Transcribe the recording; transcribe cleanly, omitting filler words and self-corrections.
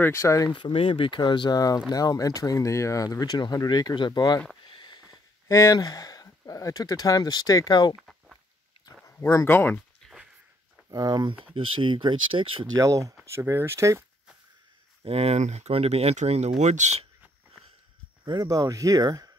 Very exciting for me because now I'm entering the original 100 acres I bought, and I took the time to stake out where I'm going. You'll see great stakes with yellow surveyor's tape, and going to be entering the woods right about here.